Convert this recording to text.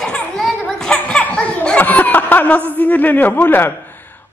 Nerede bakayım? Bakayım. Nasıl sinirleniyor Buğlem?